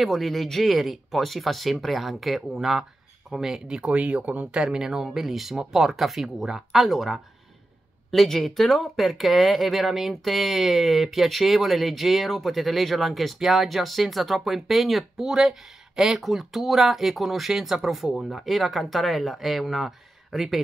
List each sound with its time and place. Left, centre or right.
0.0 s speech: centre; by 4.5 s right
4.6 s speech: centre